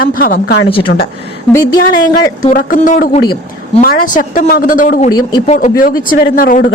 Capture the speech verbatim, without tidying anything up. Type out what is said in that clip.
അലംഭാവം കാണിച്ചിട്ടുണ്ട്. വിദ്യാലയങ്ങൾ തുറക്കുന്നതോടുകൂടിയും മഴ ശക്തമാകുന്നതോടുകൂടിയും ഇപ്പോൾ ഉപയോഗിച്ചു വരുന്ന റോഡുകൾ.